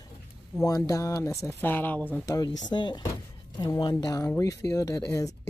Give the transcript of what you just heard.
One Dawn that's at $5.30. And one Dawn refill that is